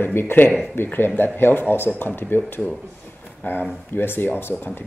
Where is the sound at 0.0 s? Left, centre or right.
Left.